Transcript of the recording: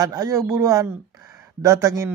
Ayo buruan datengin.